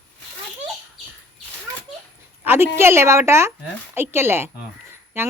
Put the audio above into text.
അതിക്കല്ലേ ബാവട്ടാ? അയിക്കല്ലേ? ഞങ്ങൾ.